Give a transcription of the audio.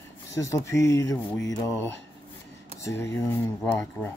Sizzlipede, Weedle, Zigzagoon, Rockruff.